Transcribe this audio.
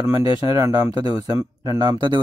ഫെർമെൻറ്റേഷന്റെ രണ്ടാമത്തെ ദിവസം.